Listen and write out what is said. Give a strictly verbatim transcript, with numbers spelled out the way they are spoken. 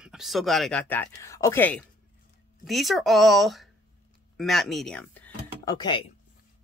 I'm so glad I got that. Okay, these are all matte medium. Okay.